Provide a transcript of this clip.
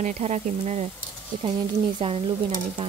बानायथाराखैमोन आरो, बेखायनो दिनै जानो लुबैनानै।